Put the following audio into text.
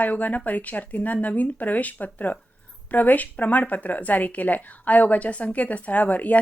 आयोगानं परीक्षार्थींना नवीन प्रवेश प्रमाणपत्र जारी केलंय. आयोगाच्या संकेतस्थळावर या.